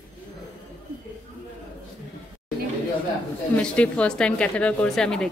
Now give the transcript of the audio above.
মিষ্টি first time catheter করছে, আমি।